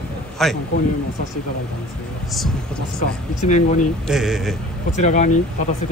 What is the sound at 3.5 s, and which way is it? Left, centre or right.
Speech, left.